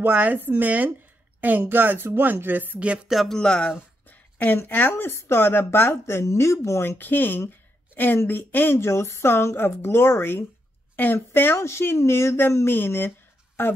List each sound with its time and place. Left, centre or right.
0.0 s speech: right
3.3 s speech: centre
4.1 s a sound: left
4.6 s speech: left
7.0 s speech: left
11.0 s speech: left
11.6 s speech: left